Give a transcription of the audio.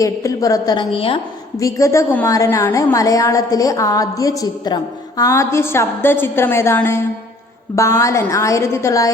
1908 പുറത്തിറങ്ങിയ വിഗതകുമാരനാണ് മലയാളത്തിലെ ആദ്യ ചിത്രം. ആദ്യ ശബ്ദ ചിത്രം ഏതാണ്? ബാലൻ.